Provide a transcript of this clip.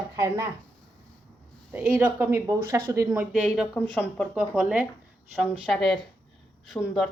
খায় না। তো এইরকমই বউ শাশুড়ির মধ্যে এইরকম সম্পর্ক হলে সংসারের সুন্দর।